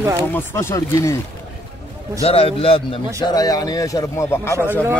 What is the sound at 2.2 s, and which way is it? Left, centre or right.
A man's voice, left.